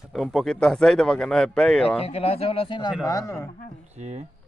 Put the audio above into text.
Un poquito de aceite para que no se pegue, va. Hay quien que lo hace solo así en las manos. Sí.